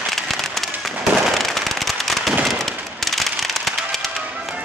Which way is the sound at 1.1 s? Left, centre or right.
Centre.